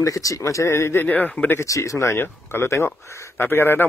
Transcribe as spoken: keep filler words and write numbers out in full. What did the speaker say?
Benda kecil macam ni, dia, dia, benda kecil sebenarnya kalau tengok. Tapi kadang-kadang.